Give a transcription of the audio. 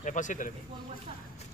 Despacito le pido.